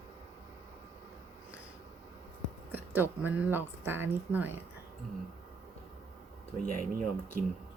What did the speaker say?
กระจกมันหลอกตานิดหน่อยอะ ตัวใหญ่ไม่ยอมกิน